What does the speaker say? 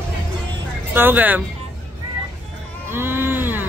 So good. Mmm.